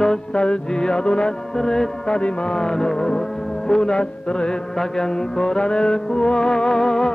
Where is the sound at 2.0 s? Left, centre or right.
Left.